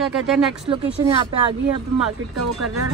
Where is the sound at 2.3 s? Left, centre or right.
Right.